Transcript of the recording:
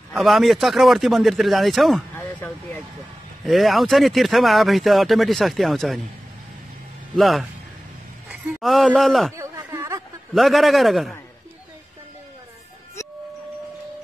अब हामी यो चक्रवर्ती मन्दिरतिर जाँदैछौँ। ए आउँछ नि तीर्थमा आएपछि त अटोमेटिक शक्ति आउँछ नि। ल ल ल ल गर गर गर।